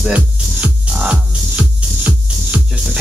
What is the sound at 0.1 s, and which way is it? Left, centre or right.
Music, right.